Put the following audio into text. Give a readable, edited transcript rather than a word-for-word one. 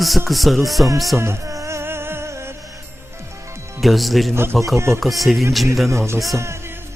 Sıkı sarılsam sana. Gözlerine baka baka sevincimden ağlasam.